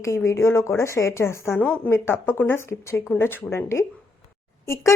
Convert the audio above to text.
ఈ వీడియోలో కూడా షేర్ చేస్తాను. మీరు తప్పకుండా స్కిప్ చేయకుండా చూడండి. ఇక్కడ.